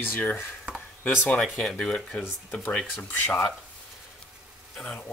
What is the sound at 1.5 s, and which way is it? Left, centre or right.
Speech, centre.